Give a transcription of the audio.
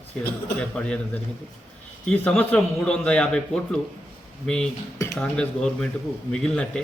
ఏర్పాటు చేయడం జరిగింది. ఈ సంవత్సరం 350 కోట్లు మీ కాంగ్రెస్ గవర్నమెంట్కు మిగిలినట్టే.